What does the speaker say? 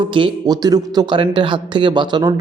কে অতিরিক্ত কারেন্টের হাত থেকে বাঁচানোর।